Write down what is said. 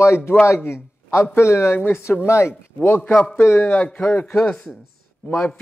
White Dragon. I'm feeling like Mr. Mike. Woke up feeling like Kirk Cousins. My